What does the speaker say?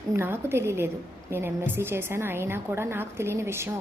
నాకు తెలియలేదు. నేను ఎంఎస్సి చేశాను, అయినా కూడా నాకు తెలియని విషయం.